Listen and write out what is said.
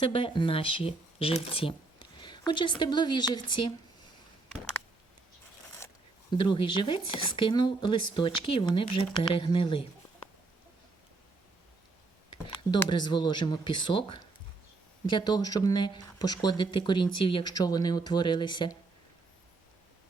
Себе наші живці. Отже, стеблові живці. Другий живець скинув листочки, і вони вже перегнили. Добре зволожимо пісок для того, щоб не пошкодити корінців, якщо вони утворилися.